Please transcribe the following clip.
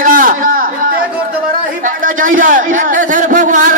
ایتھے گردوارہ ہی بننا چاہیدا۔ ایتھے صرف۔